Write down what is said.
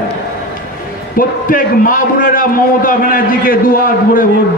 প্রত্যেক মা বোনেরা মমতা ব্যানার্জিকে দুহাত ভরে ভোট।